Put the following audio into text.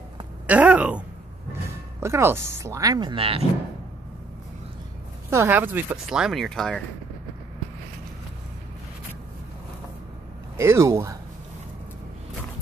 Oh! Look at all the slime in that. That's what happens when you put slime in your tire. Ew.